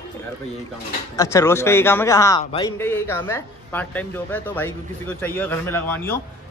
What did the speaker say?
घर पे यही काम है। अच्छा रोज का यही काम है क्या? हाँ भाई इनका यही काम है, part time job है। तो भाई किसी को चाहिए घर में लगवानी हो।